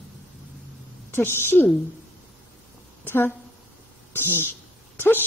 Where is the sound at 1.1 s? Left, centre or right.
Left.